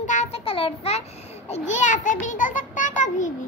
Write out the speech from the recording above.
का ऐसे कलर है, ये ऐसे भी निकल सकता है कभी भी।